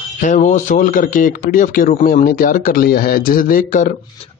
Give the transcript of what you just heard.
है वो सोल्व करके एक PDF के रूप में हमने तैयार कर लिया है, जिसे देखकर।